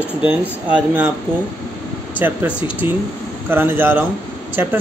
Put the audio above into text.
Students, आज मैं आपको चैप्टर 16 कराने जा रहा हूँ। चैप्टर।